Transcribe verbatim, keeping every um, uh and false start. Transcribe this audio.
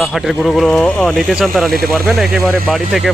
হাটের গরুগুলো আহ, নিতে চান তারা নিতে পারবেন একেবারে বাড়ি থেকে।